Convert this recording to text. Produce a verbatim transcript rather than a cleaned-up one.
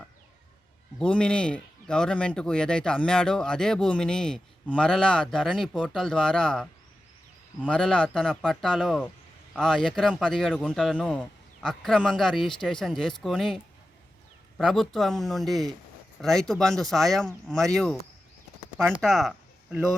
భూమిని గవర్నమెంట్కు ఏదైతే అమ్మాడో అదే భూమిని మరలా ధరణి పోర్టల్ ద్వారా మరలా తన పట్టాలో ఆ ఎకరం పదిహేడు గుంటలను అక్రమంగా రిజిస్ట్రేషన్ చేసుకొని ప్రభుత్వం నుండి రైతు బంధు సాయం మరియు పంట లోన్.